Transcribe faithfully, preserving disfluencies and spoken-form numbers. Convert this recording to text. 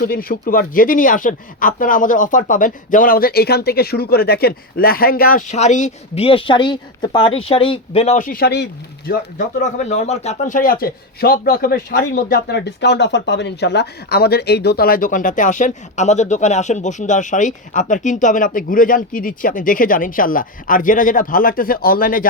দিন শুক্রবার যেদিনই আসেন আপনারা আমাদের অফার পাবেন। যেমন আমাদের এখান থেকে শুরু করে দেখেন লেহেঙ্গা শাড়ি, বিয়ের শাড়ি, পাড়ির শাড়ি, বেনারসি শাড়ি, য- যত রকমের নর্মাল কাতান শাড়ি আছে সব রকমের শাড়ির মধ্যে আপনারা ডিসকাউন্ট অফার পাবেন ইনশাল্লাহ। আমাদের এই দোতলায় দোকানটাতে আসেন, আমাদের দোকানে আসেন, বসুন্ধরা শাড়ি আপনার কিনতে হবে না, আপনি ঘুরে যান, কি দিচ্ছি আপনি দেখে যান ইনশাল্লাহ। আর যেটা যেটা ভালো লাগতেছে অনলাইনে।